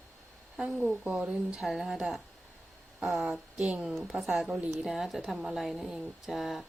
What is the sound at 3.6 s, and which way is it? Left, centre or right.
Speech, centre.